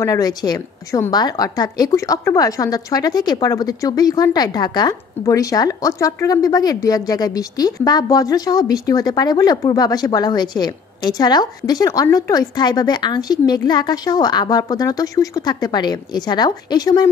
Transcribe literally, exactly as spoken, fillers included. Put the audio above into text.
রয়েছে। সোমবার অর্থাৎ একুশ অক্টোবর সন্ধ্যা ছয়টা থেকে পরবর্তী চব্বিশ ঘন্টায় ঢাকা, বরিশাল ও চট্টগ্রাম বিভাগের দু এক জায়গায় বৃষ্টি বা বজ্রসহ বৃষ্টি হতে পারে বলে পূর্বাভাসে বলা হয়েছে। এছাড়াও দেশের অন্যত্র স্থায়ীভাবে আংশিক মেঘলা আকাশ সহ আবহাওয়া প্রধানত শুষ্ক থাকতে পারে। এছাড়াও এই সময়ের।